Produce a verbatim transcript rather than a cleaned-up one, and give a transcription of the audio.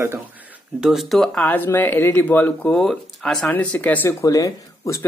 करता हूँ। दोस्तों आज मैं L E D bulb को आसानी से कैसे खोलें उस पर।